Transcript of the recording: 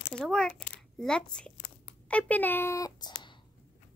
Does it work? Let's open it.